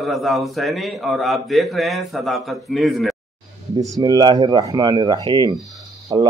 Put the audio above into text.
रज़ा हुसैनी और आप देख रहे हैं सदाकत न्यूज़। बिस्मिल्लाहिर्रहमानिर्रहीम।